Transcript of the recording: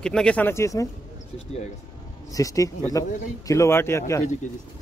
कितना गैस आना चाहिए इसमें? 60 आएगा। 60 मतलब किलो वाट या क्या? KG.